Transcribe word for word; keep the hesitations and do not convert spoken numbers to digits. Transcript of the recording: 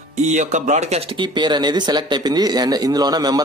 ఈ యొక్క బ్రాడ్కాస్ట్ కి పేరు అనేది సెలెక్ట్ అయిపోయింది. And ఇందులోన member.